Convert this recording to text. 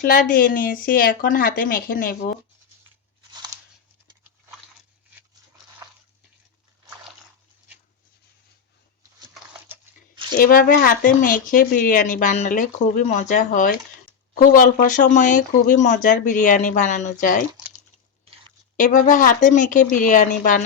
মশলা দিয়ে নিয়েছি, এখন হাতে মেখে নেব। এভাবে হাতে মেখে বিরিয়ানি বানালে খুবই মজা হয়। খুব অল্প সময়ে খুবই মজার বিরিয়ানি বানানো যায়। এভাবে হাতে মেখে বিরিয়ানি।